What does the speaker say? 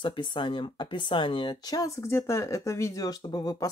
С описанием. Описание час где-то это видео, чтобы вы